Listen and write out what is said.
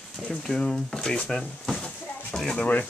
Doom, doom. Basement. The other way.